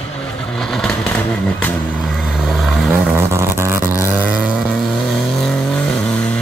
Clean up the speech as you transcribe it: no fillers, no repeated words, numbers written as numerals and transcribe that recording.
(no speech)